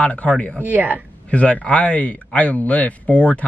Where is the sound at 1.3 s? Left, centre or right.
Left.